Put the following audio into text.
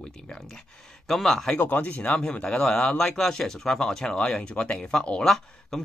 會點樣嘅。咁啊喺個講之前啦，希望大家都係啦，like 啦，share、subscribe 翻我 channel 啦，有興趣嘅話訂閱翻我啦。咁。